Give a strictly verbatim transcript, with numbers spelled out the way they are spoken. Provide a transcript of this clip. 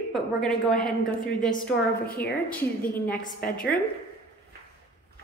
But we're gonna go ahead and go through this door over here to the next bedroom.